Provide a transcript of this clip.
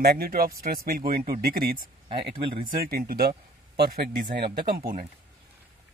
Magnitude of stress will going to decrease and it will result into the perfect design of the component.